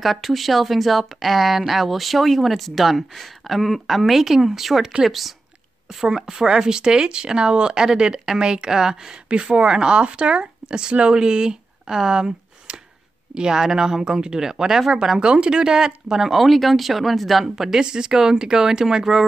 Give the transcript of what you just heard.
Got two shelvings up and I will show you when it's done. I'm making short clips for every stage, and I will edit it and make before and after slowly. Yeah, I don't know how I'm going to do that, whatever, but I'm going to do that, but I'm only going to show it when it's done. But this is going to go into my grow